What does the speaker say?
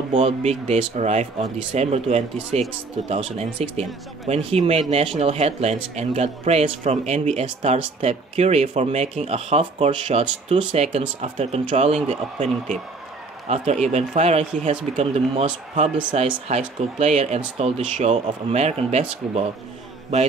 Ball big days arrived on December 26, 2016, when he made national headlines and got praise from NBA star Steph Curry for making a half-court shot 2 seconds after controlling the opening tip. After it went viral, he has become the most publicized high school player and stole the show of American basketball. By